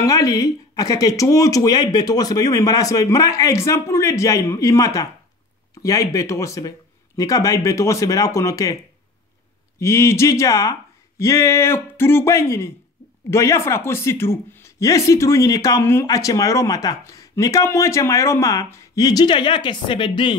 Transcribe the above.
Ngali a ka kɛ cogo o cogo, y'a bɛɛ tɔgɔ sɛbɛn. Yo min mara sɛbɛn, mara exemple le diya i ma ta, y'a bɛɛ tɔgɔ sɛbɛn. Ni ka ba bɛɛ tɔgɔ sɛbɛn a kɔnɔ kɛ, y'i jija ye turugbɛ ɲini dɔ y'a fɔra ko situru, ye situru ɲini k'a mun a cɛma yɔrɔ ma ta. Ni ka mun a cɛma yɔrɔ ma, y'i jija y'a kɛ sɛbɛden.